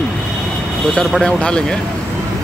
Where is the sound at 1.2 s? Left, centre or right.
Centre.